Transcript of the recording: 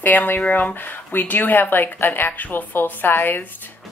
Family room. We do have like an actual full-sized